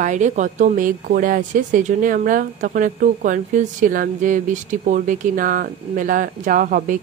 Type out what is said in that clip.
বাইরে কত মেঘ করে আছে, সেজন্য আমরা তখন একটু কনফিউজ ছিলাম যে বৃষ্টি পড়বে কি না, মেলা যাওয়া হবে।